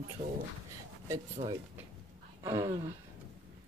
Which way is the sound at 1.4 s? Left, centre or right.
Right.